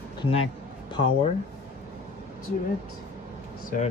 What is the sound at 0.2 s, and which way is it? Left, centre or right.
Speech, left.